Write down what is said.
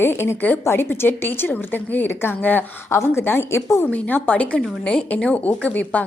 எனக்கு படிப்பிச்ச டீச்சர் ஒருத்தங்க இருக்காங்க. அவங்க தான் எப்பவுமே நான் படிக்கணும்னு என்ன ஊக்குவிப்பாங்க.